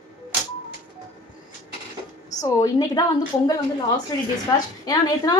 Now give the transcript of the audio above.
So இன்றைக்கி தான் வந்து பொங்கல் வந்து last day dispatch. ஏன்னா நேற்று.